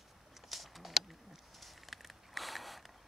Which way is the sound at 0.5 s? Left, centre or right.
Centre.